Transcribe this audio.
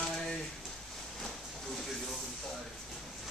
Move to the open side.